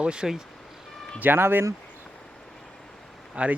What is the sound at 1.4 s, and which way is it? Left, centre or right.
Speech, right.